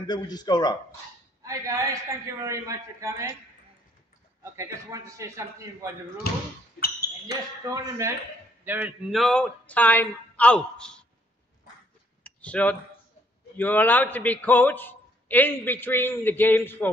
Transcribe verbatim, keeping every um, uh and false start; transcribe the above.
And then we just go round. Hi guys, thank you very much for coming. Okay, just want to say something about the rules. In this tournament, there is no time out. So you're allowed to be coached in between the games for.